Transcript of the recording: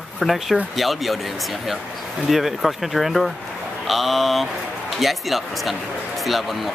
For next year? Yeah, I'll be outdoor this year, yeah. And do you have it cross country or indoor? Yeah, I still have cross country. Still have one more.